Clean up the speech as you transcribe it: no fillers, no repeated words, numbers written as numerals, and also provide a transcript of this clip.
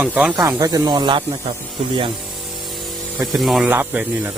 ตอนค่ำเขาจะนอนรับนะครับทุเรียน เขาจะนอนรับแบบนี้แหละ